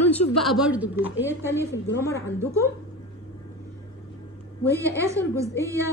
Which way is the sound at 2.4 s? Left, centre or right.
Centre.